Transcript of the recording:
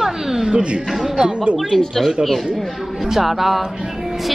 그지? 뭔가 막걸리 진짜 신기해. 달달하고. 자랑.